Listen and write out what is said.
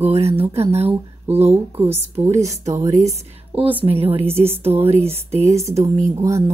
Agora no canal Loucos por Stories, os melhores stories deste domingo à noite.